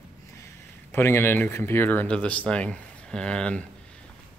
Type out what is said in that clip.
Putting in a new computer into this thing, and